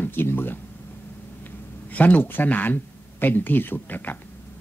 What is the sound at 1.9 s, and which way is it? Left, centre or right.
Speech, left.